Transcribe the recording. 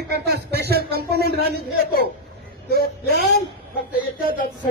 करता special component निधी येतो, तो प्लॅन फक्त एका जातीसाठी.